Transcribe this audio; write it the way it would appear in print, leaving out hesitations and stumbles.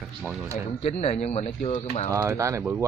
Mọi người xem. Cũng chín rồi nhưng mà nó chưa cái màu. Trái này bự quá.